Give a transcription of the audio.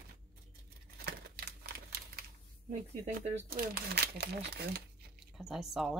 Makes you think there's glue. Because I saw